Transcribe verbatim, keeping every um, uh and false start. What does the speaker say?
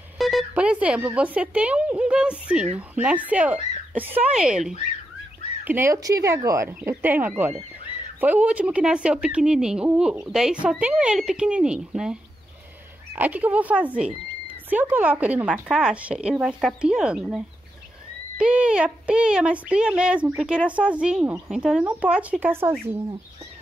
Por exemplo, você tem um, um gansinho, nasceu só ele, que nem eu tive agora, eu tenho agora. Foi o último que nasceu pequenininho, o, daí só tenho ele pequenininho, né? Aí o que que eu vou fazer? Se eu coloco ele numa caixa, ele vai ficar piando, né? Pia, pia, mas pia mesmo, porque ele é sozinho. Então ele não pode ficar sozinho, né?